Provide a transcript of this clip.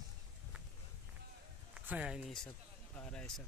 है नहीं सब आ रहा है सब।